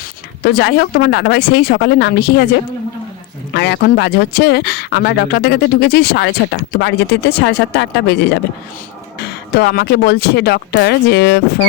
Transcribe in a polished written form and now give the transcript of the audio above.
তো যাই হোক, তোমার দাদাভাই সেই সকালে নাম লিখে গেছে। আর এখন বাজে হচ্ছে, আমরা ডক্টর দেখাতে ঢুকেছি 6:30, তো বাড়ি যেতে যেতে 7:30 8টা বেজে যাবে। তো আমাকে বলছে ডক্টর যে ফোন।